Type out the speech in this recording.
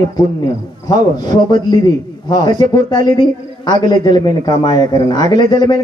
पुण्य। हाव। सोबत लिदी। हा। कसे पुरता लिदी? आगले जन्मेन काम आया करन, आगले जन्मेन।